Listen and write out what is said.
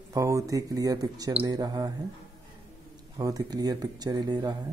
बहुत ही clear picture ले रहा है, बहुत ही क्लियर पिक्चर ले रहा है।